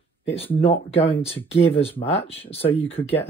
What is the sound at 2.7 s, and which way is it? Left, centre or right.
Speech, centre.